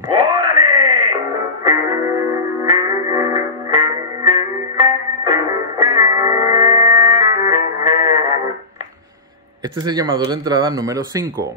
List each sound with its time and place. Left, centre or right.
0.1 s wail: centre
1.6 s music: centre
9.8 s speech: centre